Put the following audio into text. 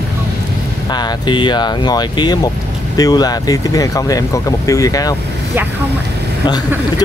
À thì ngoài cái mục tiêu là thi tiếp viên hàng không thì em còn cái mục tiêu gì khác không? Dạ không ạ.